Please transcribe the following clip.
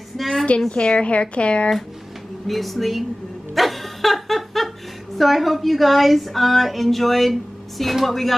Snacks, skincare, hair care, muesli. So I hope you guys enjoyed seeing what we got.